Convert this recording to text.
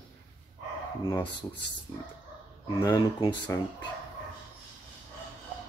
Nosso Nano com Sump.